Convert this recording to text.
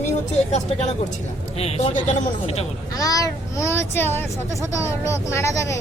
তুমি হচ্ছে এই কাজটা কেন করছিলে? তোমাকে কেন মনে হলো? আমার মনে হচ্ছে শত শত লোক মারা যাবে।